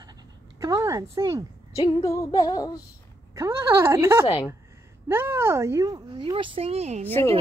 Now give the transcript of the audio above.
Come on, sing. Jingle bells. Come on. You sing. No, you were singing. Singing.